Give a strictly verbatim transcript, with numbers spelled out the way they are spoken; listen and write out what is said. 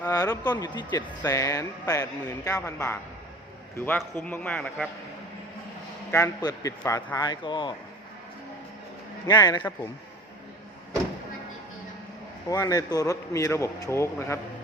เริ่มต้นอยู่ที่ เจ็ดแสนแปดหมื่นเก้าพัน บาท ถือว่าคุ้มมาก ๆ นะครับ การเปิดปิดฝาท้ายก็ ง่ายนะครับผม เพราะว่าในตัวรถมีระบบโช้คนะครับ